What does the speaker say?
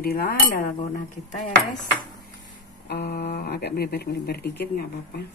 Jadilah dalgona kita ya guys. Agak melebar-melebar dikit nggak apa-apa.